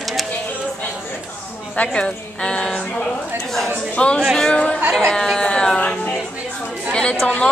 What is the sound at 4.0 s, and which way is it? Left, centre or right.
Speech, left.